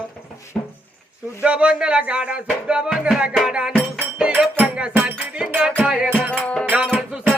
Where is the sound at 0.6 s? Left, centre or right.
Left.